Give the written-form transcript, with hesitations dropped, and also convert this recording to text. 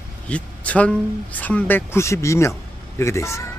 2392명 이렇게 돼 있어요.